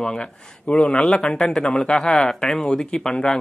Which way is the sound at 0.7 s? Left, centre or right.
Left.